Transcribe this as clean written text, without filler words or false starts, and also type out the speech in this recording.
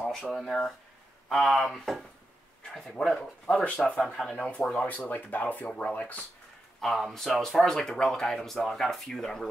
Also in there. I'm trying to think what other stuff that I'm kind of known for is obviously like the Battlefield relics. So as far as like the relic items though, I've got a few that I'm really